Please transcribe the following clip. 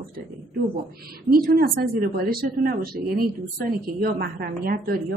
افتاده. دوم، می‌تونه اصلا زیر بالشتون نباشه، یعنی دوستانی که یا محرمیت داری یا.